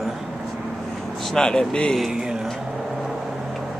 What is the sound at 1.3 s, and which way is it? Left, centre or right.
Speech, centre.